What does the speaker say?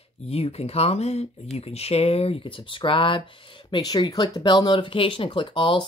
You can comment, you can share, you can subscribe. Make sure you click the bell notification and click all.